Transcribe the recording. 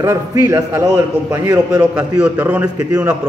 Cerrar filas al lado del compañero Pedro Castillo Terrones, que tiene una